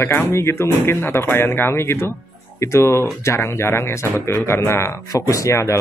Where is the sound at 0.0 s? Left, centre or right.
Left.